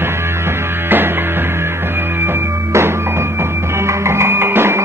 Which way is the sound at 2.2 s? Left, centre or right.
Right.